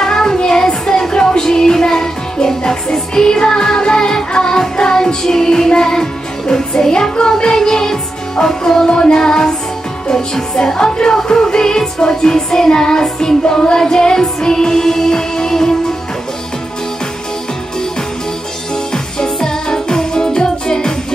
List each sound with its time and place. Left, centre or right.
0.0 s music: centre
8.8 s music: left
10.6 s music: left
19.1 s music: left